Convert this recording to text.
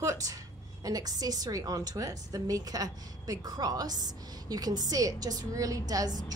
Put an accessory onto it, the Mica Big Cross, you can see it just really does.